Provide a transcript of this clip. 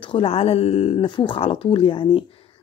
على النافوخ على طول يعني.